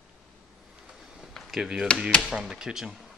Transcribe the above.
Give you a view from the kitchen.